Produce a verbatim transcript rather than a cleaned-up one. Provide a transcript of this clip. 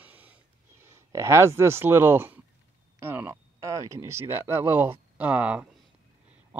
It has this little, I don't know, uh, can you see that? That little uh,